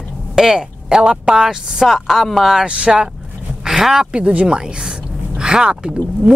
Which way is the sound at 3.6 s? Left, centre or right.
Centre.